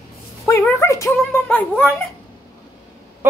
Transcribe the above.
Wait, we're gonna kill them one by one?